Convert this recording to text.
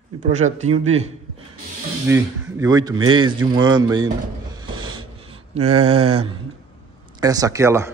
De projetinho de 8 meses, de um ano aí, né? Essa aquela.